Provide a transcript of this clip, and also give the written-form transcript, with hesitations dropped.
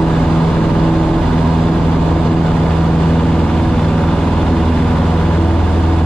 (no speech)